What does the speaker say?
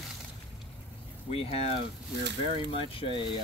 We're very much a